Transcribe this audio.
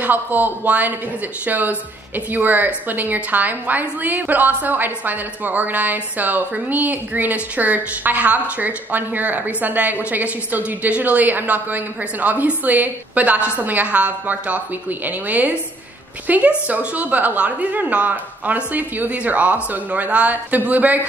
Helpful, one, because it shows if you were splitting your time wisely, but also I just find that it's more organized. So for me, green is church. I have church on here every Sunday, which I guess you still do digitally. I'm not going in person, obviously, but that's just something I have marked off weekly anyways. Pink is social, but a lot of these are not. Honestly, a few of these are off, so ignore that. The blueberry